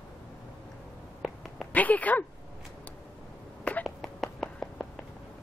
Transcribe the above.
Piggy, come. Come on.